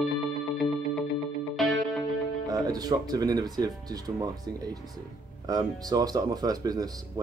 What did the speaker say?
A disruptive and innovative digital marketing agency. So I started my first business.